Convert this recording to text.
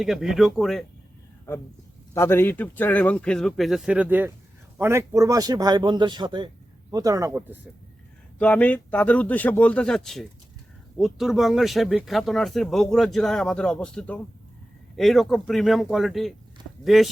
থেকে ভিডিও করে তাদের ইউটিউব চ্যানেল এবং ফেসবুক পেজে ছেড়ে দিয়ে অনেক প্রবাসী ভাই বোনদের সাথে প্রতারণা করতেছে। তো আমি তাদের উদ্দেশ্যে বলতে চাচ্ছি, উত্তরবঙ্গের সেই বিখ্যাত নার্সারি বগুড়া জেলায় আমাদের অবস্থিত। এইরকম প্রিমিয়াম কোয়ালিটি দেশ।